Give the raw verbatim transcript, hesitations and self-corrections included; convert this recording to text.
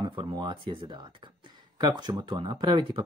Formulacije zadatka. Kako ćemo to napraviti? Pa